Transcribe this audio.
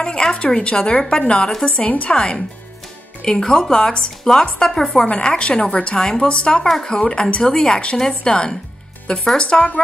Running after each other, but not at the same time. In CoBlocks, blocks that perform an action over time will stop our code until the action is done. The first dog